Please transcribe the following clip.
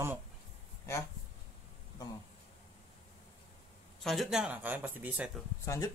Ketemu ya, ketemu. Selanjutnya, nah kalian pasti bisa itu. Selanjutnya.